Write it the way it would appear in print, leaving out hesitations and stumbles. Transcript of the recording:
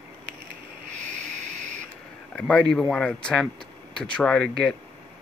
I might even want to attempt to try to get